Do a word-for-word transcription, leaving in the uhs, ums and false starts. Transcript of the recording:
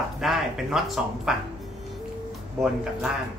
ได้เป็นน็อตสองฝั่ง บนกับล่าง